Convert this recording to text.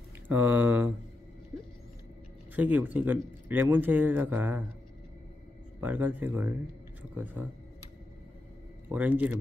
색이 없으니까 레몬색에다가 빨간색을 섞어서 오렌지를.